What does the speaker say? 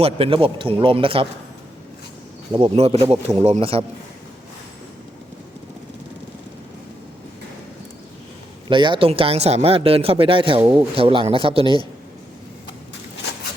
วดเป็นระบบถุงลมนะครับ ระบบนวดเป็นระบบถุงลมนะครับ ระยะตรงกลางสามารถเดินเข้าไปได้แถวแถวหลังนะครับตัวนี้